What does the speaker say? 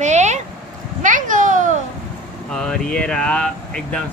Mango. और ये रहा एकदम।